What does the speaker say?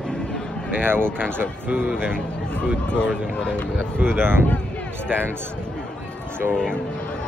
They have all kinds of food and food courts and whatever, food stands. So.